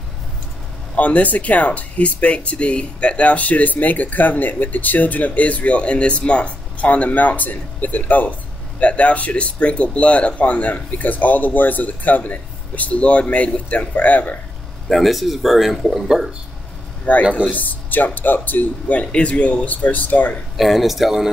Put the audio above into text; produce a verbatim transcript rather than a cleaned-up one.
On this account he spake to thee that thou shouldest make a covenant with the children of Israel in this month upon the mountain with an oath, that thou shouldest sprinkle blood upon them, because all the words of the covenant which the Lord made with them forever. Now, this is a very important verse. Now, 'cause Right, because it's jumped up to when Israel was first started. and it's telling